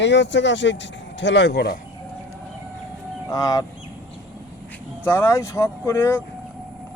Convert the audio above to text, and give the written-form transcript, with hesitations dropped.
এই হচ্ছে সেই ঠেলায় পড়া। আর যারাই শখ করে।